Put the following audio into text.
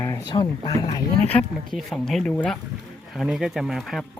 ช่อนปลาไหลนะครับ เมื่อกี้ส่องให้ดูแล้ว คราวนี้ก็จะมาภาพ